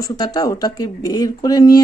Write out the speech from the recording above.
সুতাটা ওটাকে বের করে নিয়ে।